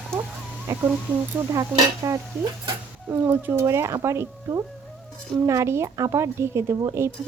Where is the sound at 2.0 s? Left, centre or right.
Right.